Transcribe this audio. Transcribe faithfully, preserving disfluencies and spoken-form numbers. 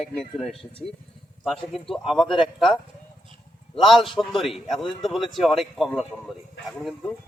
নিয়ে চলে এসেছি। পাশে কিন্তু আমাদের একটা লাল সুন্দরী, এতদিন তো বলেছি অনেক কমলা সুন্দরী, এখন কিন্তু।